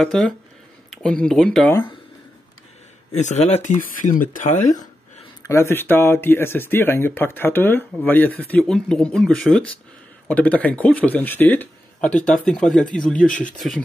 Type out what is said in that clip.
Hatte. Unten drunter ist relativ viel Metall. Und als ich da die SSD reingepackt hatte, war die SSD untenrum ungeschützt und damit da kein Kurzschluss entsteht, hatte ich das Ding quasi als Isolierschicht zwischen